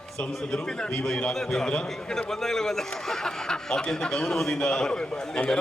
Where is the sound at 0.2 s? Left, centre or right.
Centre.